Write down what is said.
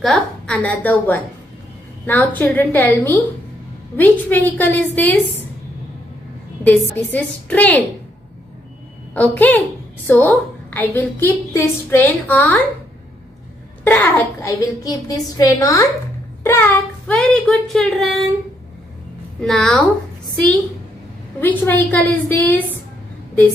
Up another one. Now children, tell me, which vehicle is this? This is train. Okay, so I will keep this train on track. I will keep this train on track. Very good children. Now see, which vehicle is this? This